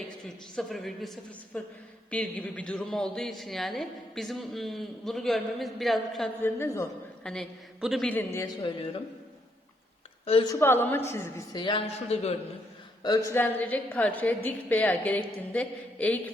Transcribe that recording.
Eksi 3, 0,001 gibi bir durum olduğu için yani bizim bunu görmemiz biraz bu kağıt üzerinde zor. Hani bunu bilin diye söylüyorum. Ölçü bağlama çizgisi, yani şurada gördüğünüz ölçülendirecek parçaya dik veya gerektiğinde eğik.